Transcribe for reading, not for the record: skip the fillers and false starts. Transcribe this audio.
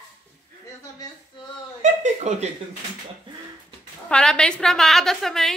Deus abençoe. Coloquei dentro. Parabéns pra Amada também.